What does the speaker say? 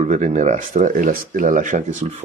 Polvere nerastra e la lascia anche sul